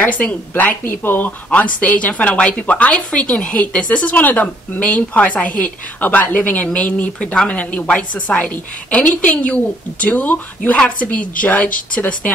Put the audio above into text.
Embarrassing black people on stage in front of white people. I freaking hate this. This is one of the main parts I hate about living in mainly predominantly white society. Anything you do, you have to be judged to the standard.